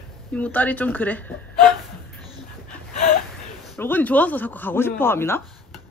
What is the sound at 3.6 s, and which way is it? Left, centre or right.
Speech, centre.